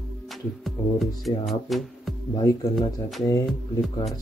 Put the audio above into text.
तो और इसे आप बाई करना चाहते हैं फ्लिपकार्ट।